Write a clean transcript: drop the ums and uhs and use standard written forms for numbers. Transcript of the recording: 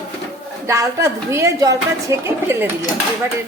ডালটা ধুয়ে জলটা ছেঁকে ফেলে দিলাম। এবারে।